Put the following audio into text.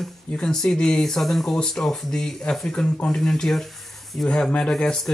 You can see the southern coast of the African continent here. You have Madagascar.